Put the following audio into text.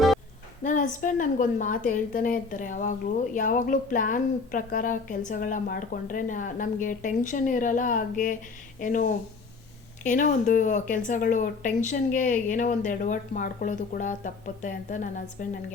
ನನ್ನ ಹಸ್ಬೆಂಡ್ ನನಗೊಂದು ಮಾತು ಹೇಳ್ತಾನೆ ಇರ್ತಾರೆ ಯಾವಾಗಲೂ ಯಾವಾಗಲೂ ಪ್ಲ್ಯಾನ್ ಪ್ರಕಾರ ಕೆಲಸಗಳನ್ನ ಮಾಡಿಕೊಂಡ್ರೆ ನಮಗೆ ಟೆನ್ಷನ್ ಇರೋಲ್ಲ. ಹಾಗೆ ಏನೋ ಒಂದು ಕೆಲಸಗಳು ಟೆನ್ಷನ್ಗೆ ಏನೋ ಒಂದು ಎಡವಟ್ಟು ಮಾಡ್ಕೊಳ್ಳೋದು ಕೂಡ ತಪ್ಪುತ್ತೆ ಅಂತ ನನ್ನ ಹಸ್ಬೆಂಡ್ ನನಗೆ.